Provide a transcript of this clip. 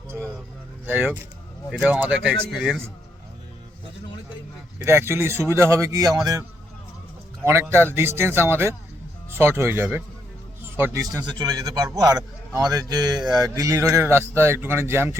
তো যাই হোক, এটাও আমাদের একটা এক্সপিরিয়েন্স। এটা অ্যাকচুয়ালি সুবিধা হবে কি, আমাদের অনেকটা ডিস্টেন্স আমাদের শর্ট হয়ে যাবে, শর্ট ডিস্টেন্সে চলে যেতে পারবো। আর আমাদের যে দিল্লি রোডের রাস্তা একটুখানি জ্যাম।